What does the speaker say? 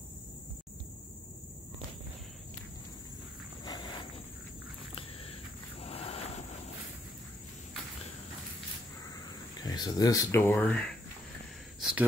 Okay, so this door still.